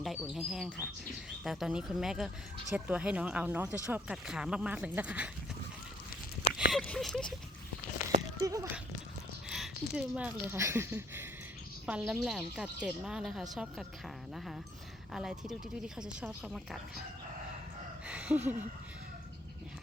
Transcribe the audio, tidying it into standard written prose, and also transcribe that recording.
ไดอุ่นให้แห้งค่ะ แต่ตอนนี้คุณแม่ก็เช็ดตัวให้น้องเอาน้องจะชอบกัดขามากๆเลยนะคะ ดื้อมาก ดื้อมากเลยค่ะ ฟันแหลมๆกัดเจ็บมากนะคะ ชอบกัดขานะคะ อะไรที่ดูที่เขาจะชอบเข้ามากัดค่ะ นี่ค่ะ